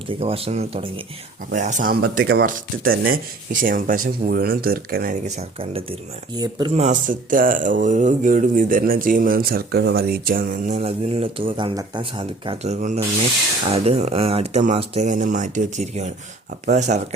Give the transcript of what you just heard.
വർഷം തുടങ്ങി. അപ്പോൾ ആ സാമ്പത്തിക വർഷത്തിൽ തന്നെ ഈ ക്ഷേമ പെൻഷൻ മുഴുവനും തീർക്കാനായിരിക്കും സർക്കാരിന്റെ തീരുമാനം. ഏപ്രിൽ മാസത്തെ ഓരോ ഗഡു വിതരണം ചെയ്യുമെന്ന് സർക്കാർ അറിയിച്ചായിരുന്നു. എന്നാൽ അതിനുള്ള തുക കണ്ടെത്താൻ സാധിക്കാത്തത് കൊണ്ട് തന്നെ അത് അടുത്ത മാസത്തേക്ക് തന്നെ മാറ്റി വച്ചിരിക്കുകയാണ്. അപ്പോൾ സർക്കാർ.